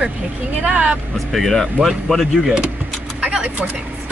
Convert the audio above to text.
We're picking it up. Let's pick it up. What did you get? I got like 4 things.